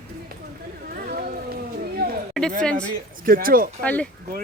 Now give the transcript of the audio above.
Difference. Sketch. ಅಲ್ಲಿ.